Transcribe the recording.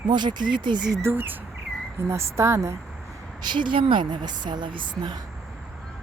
Може, квіти зійдуть і настане ще й для мене весела весна.